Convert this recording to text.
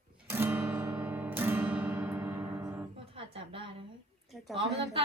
ว่าถ้าจับได้นะเฮ้ย ถ้าจับ อ๋อมันต้องตั้ง